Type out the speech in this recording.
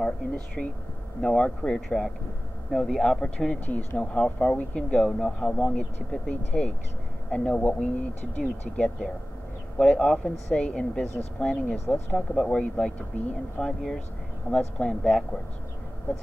Our industry, know our career track, know the opportunities, know how far we can go, know how long it typically takes, and know what we need to do to get there. What I often say in business planning is, let's talk about where you'd like to be in 5 years, and let's plan backwards. Let's